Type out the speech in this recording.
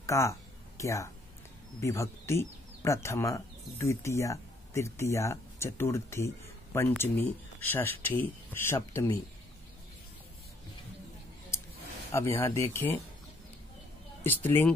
का क्या, विभक्ति प्रथमा, द्वितीया, तृतीया, चतुर्थी, पंचमी, षष्ठी, सप्तमी। अब यहाँ देखें स्त्रीलिंग।